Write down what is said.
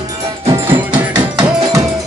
(no speech)